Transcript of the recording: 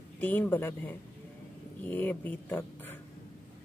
3 bulb हैं, ये अभी तक।